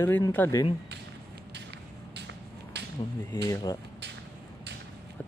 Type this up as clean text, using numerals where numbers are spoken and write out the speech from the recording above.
Rinta din. Ang bihira.